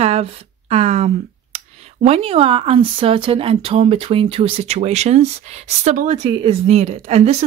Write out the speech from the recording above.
Have when you are uncertain and torn between two situations, stability is needed. And this